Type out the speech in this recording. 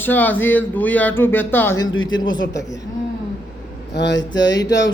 আছিল দুই আটু ব্যথা আছিল 2-3 বছর থাকে। আচ্ছা, এইটা।